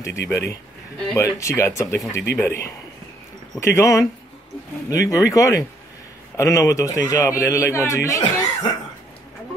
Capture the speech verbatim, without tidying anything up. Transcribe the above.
Titi Betty, but she got something from Titi Betty. We'll keep going. We're recording. I don't know what those things are, but they look like onesies.